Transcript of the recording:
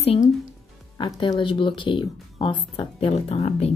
Sim, a tela de bloqueio. Nossa, a tela tá uma bem.